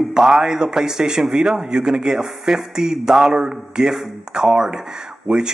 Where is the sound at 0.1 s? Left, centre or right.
Centre.